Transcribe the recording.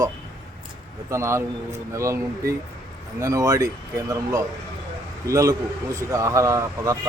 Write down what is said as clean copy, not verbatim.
గత 4 నెలల నుండి అంగన్వాడీ కేంద్రంలో పిల్లలకు పోషక ఆహార పదార్థాలు.